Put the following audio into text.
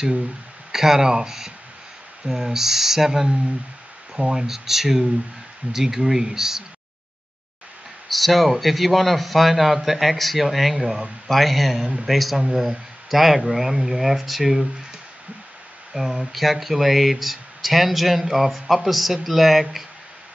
To cut off the 7.2 degrees. So if you want to find out the axial angle by hand based on the diagram, you have to calculate tangent of opposite leg.